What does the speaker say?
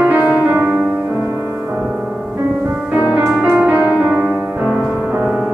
(no speech)